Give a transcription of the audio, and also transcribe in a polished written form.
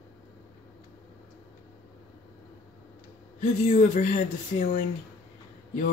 Have you ever had the feeling your